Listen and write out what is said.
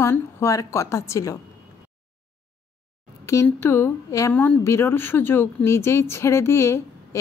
হওয়ার কথা ছিল, কিন্তু এমন বিরল সুযোগ নিজেই ছেড়ে দিয়ে।